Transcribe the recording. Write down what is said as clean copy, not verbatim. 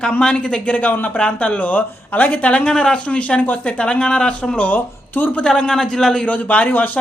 ఖమ్మానికి దగ్గరగా ఉన్న ప్రాంతాల్లో. అలాగే తెలంగాణ రాష్ట్రం విషయానికి వస్తే తెలంగాణ రాష్ట్రంలో తూర్పు తెలంగాణ జిల్లాలో ఈరోజు భారీ వర్షాలు.